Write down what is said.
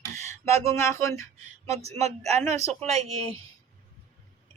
Bago nga ako mag ano, suklay eh.